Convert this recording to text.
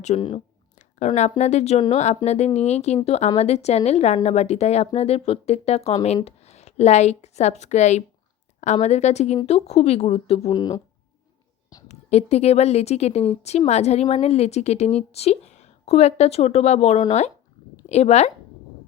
জন্য, কারণ আপনাদের জন্য, আপনাদের নিয়েই কিন্তু আমাদের চ্যানেল রান্নাবাটি। তাই আপনাদের প্রত্যেকটা comment, like, subscribe আমাদের কাছে কিন্তু খুবই গুরুত্বপূর্ণ। এর থেকে এবার লেচি কেটে নিচ্ছি, মাঝারি মানের লেচি কেটে নিচ্ছি, খুব একটা ছোট বা বড় নয়। এবার